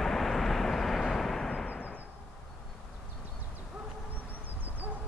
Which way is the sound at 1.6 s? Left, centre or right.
Left.